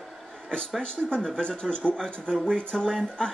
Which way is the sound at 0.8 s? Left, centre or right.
Left.